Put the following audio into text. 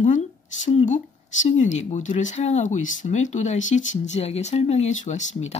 승국, 승윤이 모두를 사랑하고 있음을 또다시 진지하게 설명해 주었습니다.